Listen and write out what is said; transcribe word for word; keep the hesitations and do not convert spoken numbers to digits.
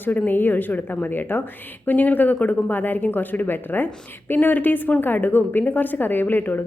കുറച്ചുകൂടി നെയ്യ് ഒഴിച്ചു കൊടുത്താൽ മതി കേട്ടോ. കുഞ്ഞുങ്ങൾക്കൊക്കെ കൊടുക്കുമ്പോൾ അതായിരിക്കും കുറച്ചുകൂടി ബെറ്റർ. പിന്നെ ഒരു ടീസ്പൂൺ കടുകും പിന്നെ കുറച്ച് കറിവേപ്പില ഇട്ട് കൊടുക്കുക.